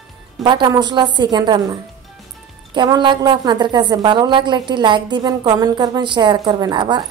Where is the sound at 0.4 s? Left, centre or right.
Centre.